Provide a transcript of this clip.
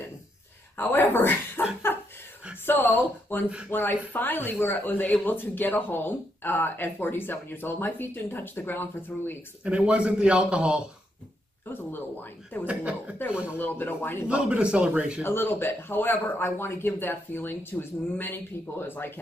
However, so when I finally was able to get a home at 47 years old, my feet didn't touch the ground for 3 weeks. And it wasn't the alcohol. It was a little wine. There was a little bit of wine involved. A little bit of celebration. A little bit. However, I want to give that feeling to as many people as I can.